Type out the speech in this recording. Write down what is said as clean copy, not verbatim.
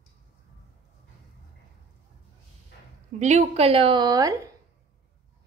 Blue colour.